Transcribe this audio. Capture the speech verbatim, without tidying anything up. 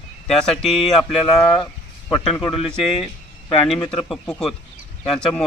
त्यासाठी आपल्याला पट्टणकडोलीचे प्राणीमित्र पप्पू खोत यांचा.